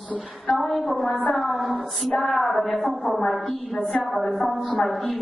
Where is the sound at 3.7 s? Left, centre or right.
Left.